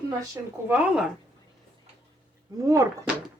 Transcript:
Нашинкувала моркву.